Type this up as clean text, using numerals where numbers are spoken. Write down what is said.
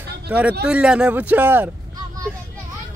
তোরে তুললা না বুঝছর।